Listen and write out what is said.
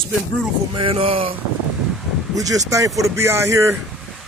It's been beautiful, man. We're just thankful to be out here.